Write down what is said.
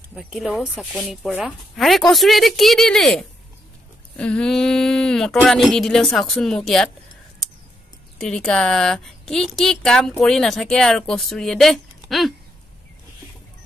বাকি লওঁ চাকনিৰ পৰা। আৰে কচুৰি, এইটো কি দিলি? মটৰ আনি দি দিলে চাওকচোন মোক ইয়াত। তেৰিকা, কি কি কাম কৰি নাথাকে আৰু কস্তুৰীয়ে দেই।